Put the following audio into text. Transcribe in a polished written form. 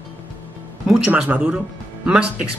Mucho más maduro, más